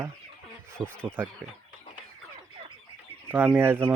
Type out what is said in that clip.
সুস্থ থাকবে। তো আমি আজ আমার।